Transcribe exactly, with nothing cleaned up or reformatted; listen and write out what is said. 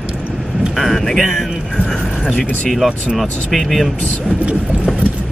And again, as you can see, lots and lots of speed bumps.